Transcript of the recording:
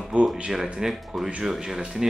Bu jelatini, koruyucu jelatini.